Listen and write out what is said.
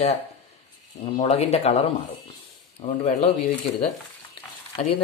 മുളകിന്റെ colour മാറും. അതുകൊണ്ട് വെള്ളം ഉപയോഗിക്കരുത്. അധികം.